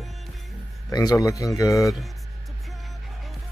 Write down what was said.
Things are looking good.